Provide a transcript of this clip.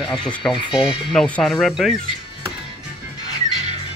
It has just gone full. No sign of red base.